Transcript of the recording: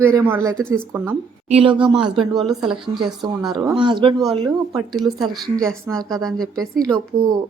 వేరే మోడల్ అయితే తీసుకున్నాం. ఈలోగా మా హస్బెండ్ వాళ్ళు సెలెక్షన్ చేస్తూ ఉన్నారు. మా హస్బెండ్ వాళ్ళు పట్టీలు సెలెక్షన్ చేస్తున్నారు కదా అని చెప్పేసి ఈ లోపు.